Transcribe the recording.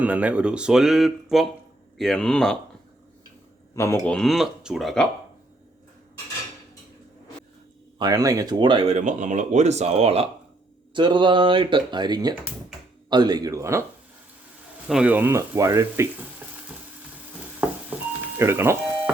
തന്നെ ഒരു സ്വല്പം എണ്ണ നമുക്കൊന്ന് ചൂടാക്കാം. ആ എണ്ണ ഇങ്ങനെ ചൂടായി വരുമ്പോൾ നമ്മൾ ഒരു സവാള ചെറുതായിട്ട് അരിഞ്ഞ് അതിലേക്ക് ഇടുവാണ്. നമുക്കിതൊന്ന് വഴട്ടി എടുക്കണം.